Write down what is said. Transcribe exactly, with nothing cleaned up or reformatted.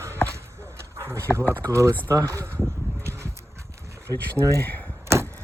Трохи гладкого листа. Коричневий.